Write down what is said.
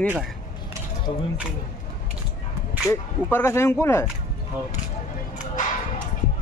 का है? Swimming pool. ये ऊपर का स्विमिंग पूल है। हाँ।